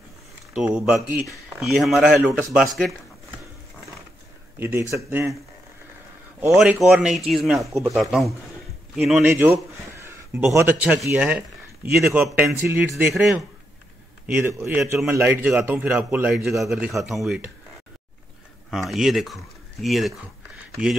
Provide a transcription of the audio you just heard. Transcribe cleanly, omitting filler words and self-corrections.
तो बाकी ये हमारा है लोटस बास्केट, ये देख सकते हैं। और एक और नई चीज़ मैं आपको बताता हूँ, इन्होंने जो बहुत अच्छा किया है, ये देखो आप टेंसिल लीड्स देख रहे हो, ये देखो, ये चलो मैं लाइट जगाता हूँ फिर आपको लाइट जगा कर दिखाता हूँ, वेट। हाँ ये देखो, ये देखो, ये जो